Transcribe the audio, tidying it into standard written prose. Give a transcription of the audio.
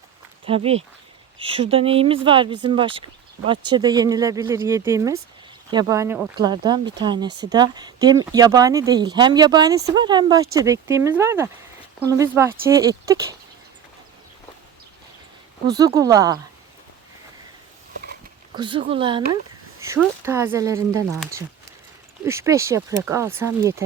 Tabii. Şurada neyimiz var bizim başka bahçede yenilebilir yediğimiz yabani otlardan bir tanesi daha. Yabani değil. Hem yabanisi var hem bahçede ektiğimiz var da bunu biz bahçeye ektik. Kuzu kulağı. Kuzu kulağının şu tazelerinden alacağım. 3-5 yaprak alsam yeter.